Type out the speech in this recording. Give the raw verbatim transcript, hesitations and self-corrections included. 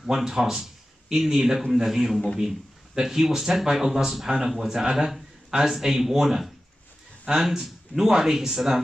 One task. Inni lakum nadhirun mubin. That he was sent by Allah subhanahu wa ta'ala as a warner. And Nuh alayhi salam.